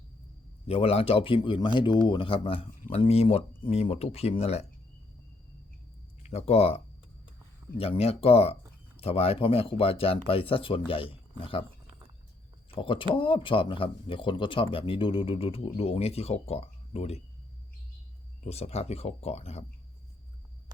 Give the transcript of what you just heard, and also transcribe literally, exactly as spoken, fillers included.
เดี๋ยววันหลังจะเอาพิมพ์อื่นมาให้ดูนะครับนะมันมีหมดมีหมดทุกพิมพ์นั่นแหละ แล้วก็ อย่างเนี้ยก็ถวายพ่อแม่ครูบาอาจารย์ไปสัดส่วนใหญ่นะครับ เขาก็ชอบชอบนะครับ เดี๋ยวคนก็ชอบแบบนี้ดูดูดูดูดูดูองค์นี้ที่เขาเกาะดูดิ ดูสภาพที่เขาเกาะนะครับ